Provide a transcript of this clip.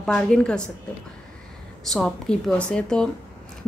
Bargain कर सकते हो शॉपकीपर से। तो।